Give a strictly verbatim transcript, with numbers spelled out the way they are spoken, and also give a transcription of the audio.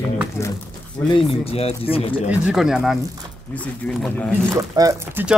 Wale ni utiaji, sio Hii jiko ni ya nani? Mimi sijui ni nani. Hii jiko eh, teacher.